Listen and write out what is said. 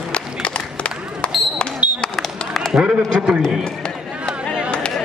ஒரு வெற்றி புள்ளி.